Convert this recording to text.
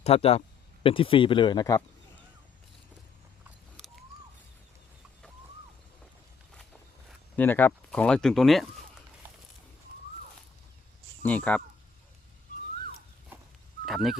แทบจะเป็นที่ฟรีไปเลยนะครับ นี่นะครับของเราถึงตรงนี้ นี่ครับ ครับนี่